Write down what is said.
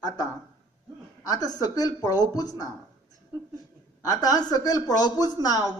आतां सकयल पळोवपूच ना, आतां सकयल पळोवपूच ना.